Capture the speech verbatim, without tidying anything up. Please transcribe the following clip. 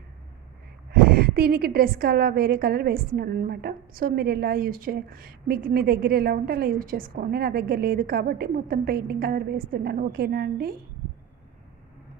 దీనికి dress colour వేరే colour వేస్తున్నాను అనమాట. సో మీరు ఎలా యూజ్ చే మీకు మీ దగ్గర ఎలా ఉంటే అలా యూజ్ చేసుకోండి. నా దగ్గర లేదు కాబట్టి మొత్తం పెయింటింగ్ కలర్ వేస్తున్నాను. ఓకేనా అండి.